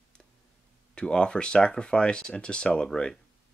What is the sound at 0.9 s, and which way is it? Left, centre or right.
Speech, centre.